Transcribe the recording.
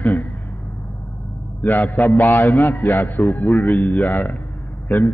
อย่าสบายนักอย่าสูบบุหรี่อย่าเห็น